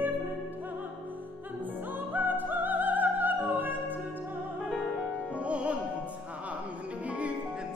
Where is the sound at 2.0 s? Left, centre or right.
Right.